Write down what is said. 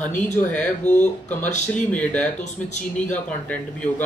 हनी जो है वो कमर्शियली मेड है तो उसमें चीनी का कंटेंट भी होगा।